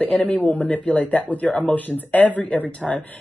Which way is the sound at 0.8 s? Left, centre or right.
Left.